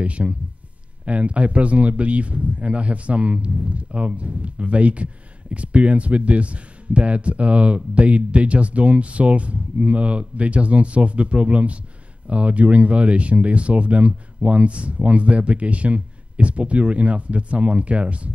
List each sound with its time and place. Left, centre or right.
0.0 s speech: right